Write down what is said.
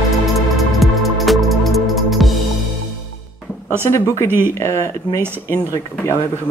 Wat zijn de boeken die het meeste indruk op jou hebben gemaakt?